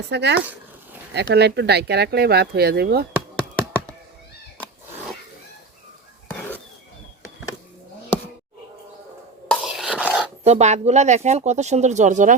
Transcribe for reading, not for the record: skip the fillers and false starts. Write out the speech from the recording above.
এখন একটু ডাইকা রাখলে ভাত হয়ে যাব। তো ভাতগুলা দেখেন কত সুন্দর জর্জরা।